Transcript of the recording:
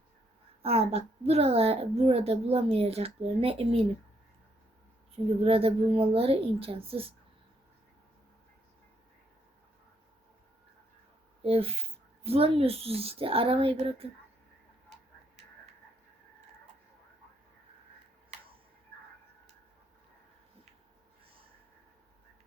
Aa bak, burada bulamayacaklarına eminim. Çünkü burada bulmaları imkansız. Öf, bulamıyorsunuz işte, aramayı bırakın.